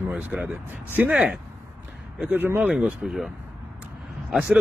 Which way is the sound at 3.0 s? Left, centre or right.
Centre.